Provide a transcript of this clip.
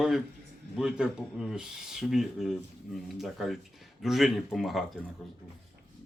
Ви будете собі, як кажуть, дружині допомагати.